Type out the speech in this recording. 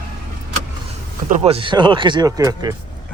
Control. Okay, okay, okay.